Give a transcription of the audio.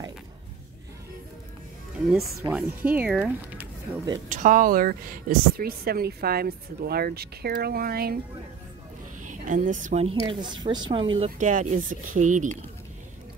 And this one here, a little bit taller, is $375. It's a large Caroline. And this one here, this first one we looked at, is a Katie.